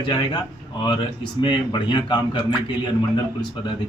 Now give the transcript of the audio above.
जाएगा और इसमें बढ़िया काम करने के लिए अनुमंडल पुलिस पदाधिकारी।